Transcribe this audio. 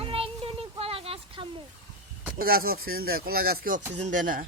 আমরা ইন্দুনি কলা গাছ খামু। গাছ অক্সিজেন দেয়, কলা গাছ কি অক্সিজেন দেয় না?